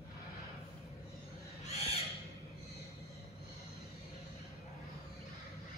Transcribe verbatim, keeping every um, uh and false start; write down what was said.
(no speech)